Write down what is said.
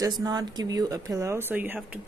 Does not give you a pillow, so you have to